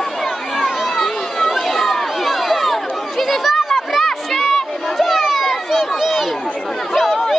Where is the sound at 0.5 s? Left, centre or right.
Centre.